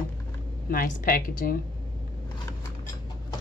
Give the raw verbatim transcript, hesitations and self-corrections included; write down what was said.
Nice packaging.